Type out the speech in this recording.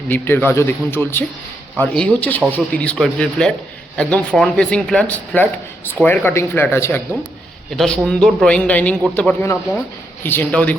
লিফটের কাজও দেখুন চলছে। আর এই হচ্ছে 630 স্কোয়ার ফিটের ফ্ল্যাট, একদম front facing flat, square cutting flat আছে একদম। এটা সুন্দর ড্রয়িং ডাইনিং করতে পারবেন আপনারা। কিচেনটাও দেখুন।